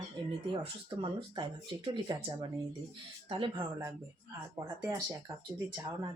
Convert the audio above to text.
এমনিতেই অসুস্থ মানুষ, তাই ভাবছি একটু লিকার চা বানিয়ে দিই, তাহলে ভালো লাগবে। আর পড়াতে আসে এক কাপ যদি চাও না।